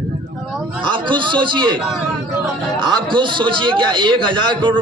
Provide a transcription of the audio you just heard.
आप खुद सोचिए, आप खुद सोचिए, क्या 1000 करोड़।